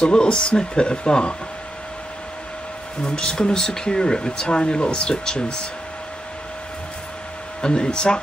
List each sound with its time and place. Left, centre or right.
0.0 s speech: left
3.2 s speech: centre
7.6 s speech: left